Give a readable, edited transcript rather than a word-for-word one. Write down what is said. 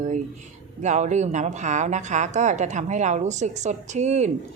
เราดื่มน้ำมะพร้าวนะคะ ก็จะทำให้เรารู้สึกสดชื่น